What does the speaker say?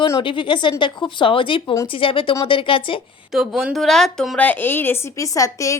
নোটিফিকেশানটা খুব সহজেই পৌঁছে যাবে তোমাদের কাছে। তো বন্ধুরা, তোমরা এই রেসিপির সাথে